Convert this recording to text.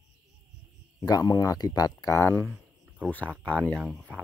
Nggak mengakibatkan kerusakan yang fatal.